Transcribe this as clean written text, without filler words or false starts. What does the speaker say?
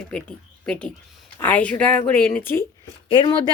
পেটি পেটি 250 টাকা করে এনেছি। এর মধ্যে।